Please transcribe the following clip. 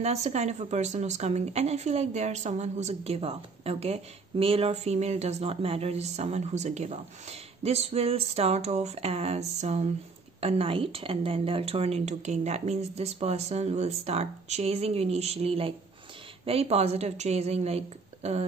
That's the kind of a person who's coming, and I feel like they're someone who's a giver, okay? Male or female does not matter. This is someone who's a giver. This will start off as a knight, and then they'll turn into king. That means this person will start chasing you initially, like very positive chasing, like